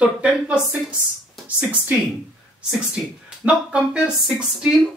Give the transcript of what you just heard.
So 10 plus 6, 16. 16. Now compare 16.